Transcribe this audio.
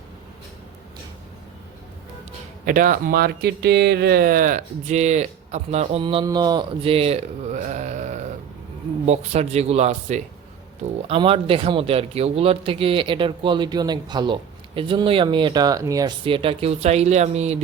এটা মার্কেটের যে আপনার অন্যান্য যে বক্সার যেগুলো আছে, তো আমার দেখা মতে আর কি ওগুলোর থেকে এটার কোয়ালিটি অনেক ভালো, এর জন্যই আমি এটা নিয়ে আসছি। এটা কেউ চাইলে আমি।